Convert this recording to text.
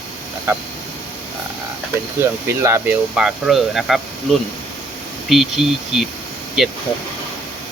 นะครับ เป็นเครื่อง print label Brother นะครับ รุ่น PT-76